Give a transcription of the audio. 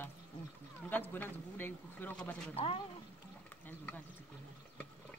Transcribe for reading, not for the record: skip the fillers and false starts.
Ungadzigona nzungu kudai kuswera wakabata badza? Nzungu handidzigona.